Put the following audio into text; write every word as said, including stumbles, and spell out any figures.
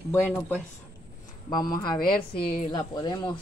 Bueno, pues vamos a ver si la podemos.